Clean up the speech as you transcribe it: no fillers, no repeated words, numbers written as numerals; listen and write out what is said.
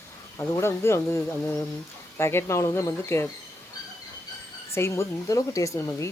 அது கூட வந்து அந்த அந்த பேக்கெட் மாவில் வந்து நம்ம வந்து செய்யும்போது இந்தளவுக்கு டேஸ்ட் நம்ம.